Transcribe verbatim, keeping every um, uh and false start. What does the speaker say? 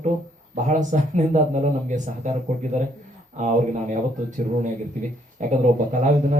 ಬಹಳ ಸಹನೆಯಿಂದ ಆದ್ಮೇಲೂ ನಮಗೆ ಸಹಕಾರ ಕೊಟ್ಟಿದ್ದಾರೆ. ಆ, ಅವ್ರಿಗೆ ನಾವು ಯಾವತ್ತೂ ಚಿರಋಣಿಯಾಗಿರ್ತೀವಿ. ಯಾಕಂದ್ರೆ ಒಬ್ಬ ಕಲಾವಿದನ.